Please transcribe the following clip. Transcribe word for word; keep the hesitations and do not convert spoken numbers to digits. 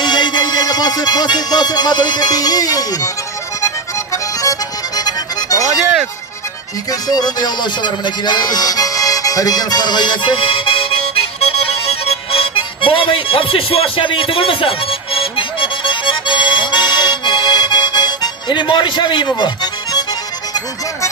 Әйдә, әйдә, әйдә, басык, басык, басык, матур итеп бии. Молодец! Икенче урынны яулаучылар менә киләләр безнең. Хәйретдиновлар гаиләсе. Бу абый вообще чуашча бии түгелме соң? Или марича бииме бу?